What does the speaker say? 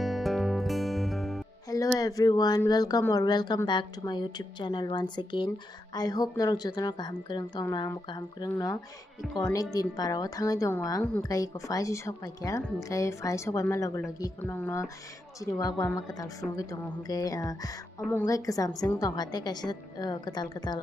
Hello everyone, welcome or welcome back to my YouTube channel once again. I hope norok jotono kaham kwrwng tongno, ang bo kaham kwrwng no. Iko onek din para o thangwi tongo ang, hingke iko phai se sok paikha, hingke phai sok paima logi logi iko nongno chini wak bama kwtal phunugwi tongo, hingke omo hingke kwcham se wng tongkha tei kaisa kwtal kwtal.